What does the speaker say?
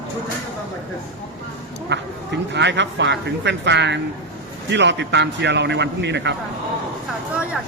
อ่ะทิ้งท้ายครับฝากถึงแฟนๆที่รอติดตามเชียร์เราในวันพรุ่งนี้นะครับ ค่ะก็อยาก